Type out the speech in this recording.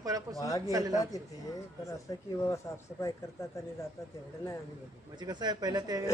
वाघ येतात इथे, पण असं की बाबा साफसफाई करतात आणि जातात एवढं नाही आम्ही बघितलं. म्हणजे कसं आहे, पहिलं ते.